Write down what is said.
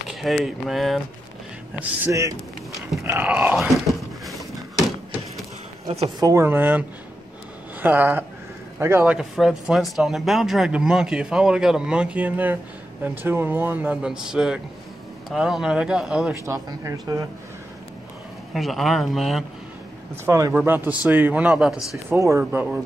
Cape, man. That's sick. Oh. That's a 4, man. I got like a Fred Flintstone. It about dragged a monkey. If I would have got a monkey in there and 2 and 1, that'd been sick. I don't know. They got other stuff in here too. There's an Iron Man. It's funny, we're about to see, we're not about to see 4, but we're